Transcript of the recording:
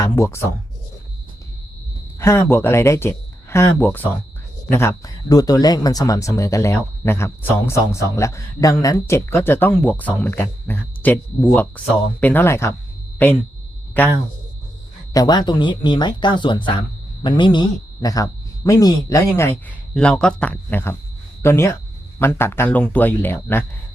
3บวก2 5บวกอะไรได้7 5บวก2นะครับ ดูตัวเลขมันสม่ำเสมอกันแล้วนะครับ2 2 2 แล้ว ดังนั้น 7 ก็จะต้องบวก 2 เหมือนกันนะครับ7บวก2เป็นเท่าไหร่ครับ เป็น 9 แต่ว่าตรงนี้มีไหม9ส่วน3มันไม่มีนะครับ ไม่มีแล้วยังไงเราก็ตัดนะครับ ตัวเนี้ยมันตัดกันลงตัวอยู่แล้วนะ